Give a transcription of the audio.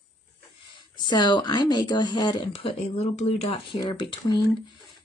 So I may go ahead and put a little blue dot here between.